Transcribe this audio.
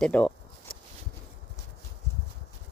แต่ดอก